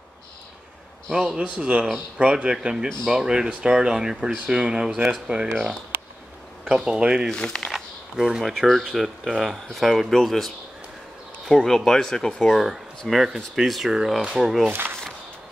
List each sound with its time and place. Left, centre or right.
1.1 s a man's voice: centre
5.3 s speech: right
5.9 s a sound: right
6.7 s speech: centre
7.2 s speech: centre
8.3 s speech: centre
13.1 s speech: centre
14.7 s speech: right